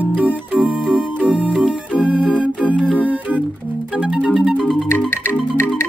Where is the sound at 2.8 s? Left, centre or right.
Right.